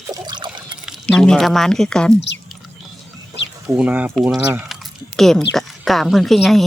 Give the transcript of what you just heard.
หลังนี้ก็หมานคือกัน ปูนา ปูนา เกมกะกามเพิ่นคือใหญ่